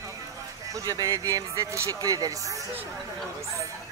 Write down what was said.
Buca Belediye'mize teşekkür ederiz.